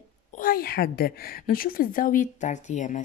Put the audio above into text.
وهي حادة. نشوف الزاوية الثالثة يا مس.